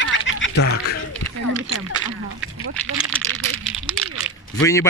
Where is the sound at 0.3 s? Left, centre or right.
Left.